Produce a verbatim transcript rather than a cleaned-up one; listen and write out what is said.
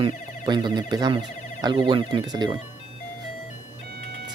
En donde empezamos. Algo bueno tiene que salir hoy.